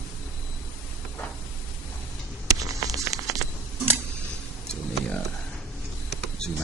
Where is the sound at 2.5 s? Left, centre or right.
Right.